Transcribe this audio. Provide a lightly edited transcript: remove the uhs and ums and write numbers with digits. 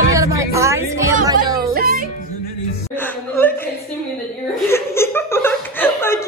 Out of my eyes and my nose. Look, texting me that you're You look like